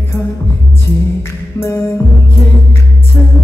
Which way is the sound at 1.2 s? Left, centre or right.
Left.